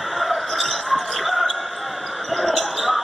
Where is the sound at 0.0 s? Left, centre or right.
Centre.